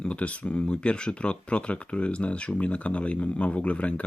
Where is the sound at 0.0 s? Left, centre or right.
Left.